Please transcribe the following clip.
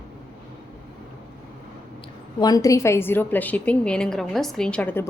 1350 plus shipping. வேணுங்கிறவங்க screenshot எடுத்து.